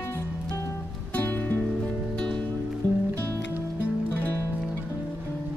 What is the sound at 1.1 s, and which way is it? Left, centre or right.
Music, left.